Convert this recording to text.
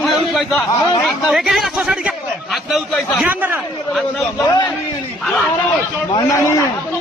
हे घ्या ना, सोसायटी घ्या. घ्या अंदर. मारना नहीं है.